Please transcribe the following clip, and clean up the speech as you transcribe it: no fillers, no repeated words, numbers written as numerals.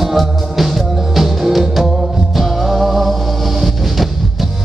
Trying to figure it all out.